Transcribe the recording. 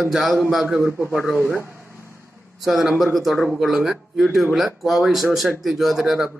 ஜாதகம் பார்க்க விருப்பப்படுறவங்க ஸோ அந்த நம்பருக்கு தொடர்பு கொள்ளுங்கள். யூடியூப்பில் கோவை சிவசக்தி ஜோதிடர்.